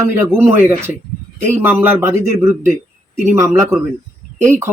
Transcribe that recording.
আসামিরা গুম হয়ে গেছে, এই মামলার বাদীদের বিরুদ্ধে তিনি মামলা করবেন। এই।